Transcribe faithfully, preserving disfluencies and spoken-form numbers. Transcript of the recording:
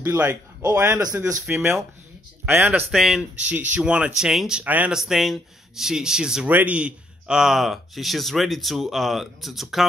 Be like, oh, I understand this female. I understand she she wanna change. I understand she she's ready. Uh, she, she's ready to uh to, to come.